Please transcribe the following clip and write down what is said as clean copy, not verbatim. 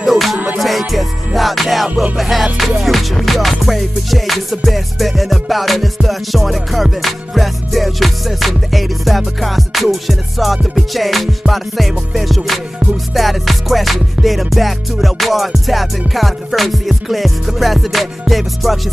Solution will take us, not now, but perhaps the future. We are crave for change, it's the best spitting about it. Let's touch on the current presidential system, the 87 Constitution. It's hard to be changed by the same official whose status is questioned. Dating back to the war tapping controversy. It's clear the president gave instructions.